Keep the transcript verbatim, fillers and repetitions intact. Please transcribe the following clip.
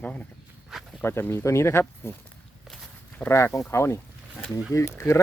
เนาะนะครับ ก็จะมีตัวนี้นะครับนี่ รากของเขานี่นี่คือคือ